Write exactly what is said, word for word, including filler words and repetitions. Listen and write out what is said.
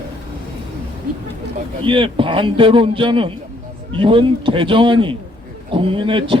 이에 반대론자는 이번 개정안이 국민의